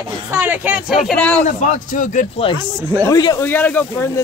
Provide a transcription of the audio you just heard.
Side, I can't take it out. The box to a good place. We gotta go burn this.